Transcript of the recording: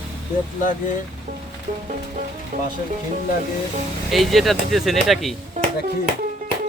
বেত লাগে, বাঁশের খিল লাগে। এই যেটা দিতেছেন এটা কি? এটা খিল।